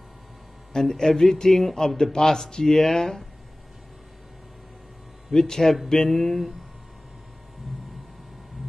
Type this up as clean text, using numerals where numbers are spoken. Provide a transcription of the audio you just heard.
And everything of the past year which have been.